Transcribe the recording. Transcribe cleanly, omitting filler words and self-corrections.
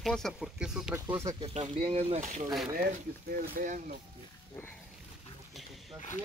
Cosa, porque es otra cosa que también es nuestro deber que ustedes vean lo que se está haciendo.